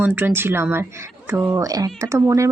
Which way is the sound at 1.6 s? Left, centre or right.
Right.